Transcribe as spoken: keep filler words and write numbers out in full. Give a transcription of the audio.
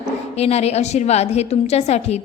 येणारे आशीर्वाद हे तुमच्यासाठी.